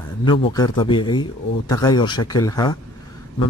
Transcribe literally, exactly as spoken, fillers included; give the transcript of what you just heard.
نمو غير طبيعي وتغير شكلها.